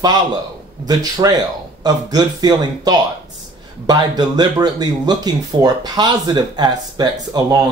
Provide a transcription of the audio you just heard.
Follow the trail of good feeling thoughts by deliberately looking for positive aspects along.